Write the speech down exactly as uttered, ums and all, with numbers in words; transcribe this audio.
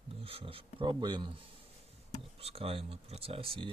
Ну що ж, пробуємо. Запускаємо процес і.